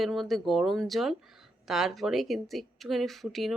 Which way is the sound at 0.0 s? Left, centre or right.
Centre.